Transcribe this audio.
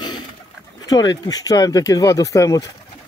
Wczoraj puszczałem takie dwa, dostałem od